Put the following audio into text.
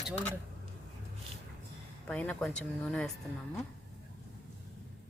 పైన కొంచెం నూనె వేస్తున్నాము.